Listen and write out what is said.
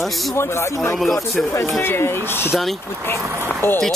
You want to see my to Danny.